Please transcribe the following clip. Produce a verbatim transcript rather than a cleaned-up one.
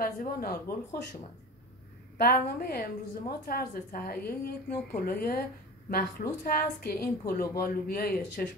آشپزی با نارگل خوش اومدید. برنامه امروز ما طرز تهیه یک نوع پلوی مخلوط هست که این پلو با لوبیای چشم.